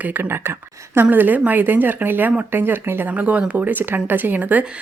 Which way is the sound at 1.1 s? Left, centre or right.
Right.